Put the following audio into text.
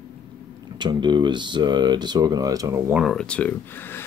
Chengdu is disorganized on a 1 or a 2.